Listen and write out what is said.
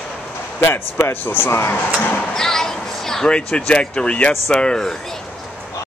That's special, son. Great trajectory, yes, sir.